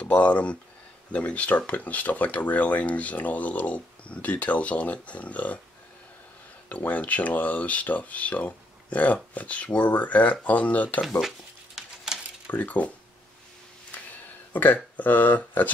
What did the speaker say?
The bottom, and then we can start putting stuff like the railings and all the little details on it, and the winch and all that other stuff. So yeah, that's where we're at on the tugboat. Pretty cool. Okay, that's